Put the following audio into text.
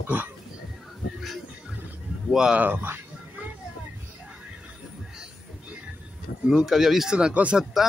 Wow. Nunca había visto una cosa tan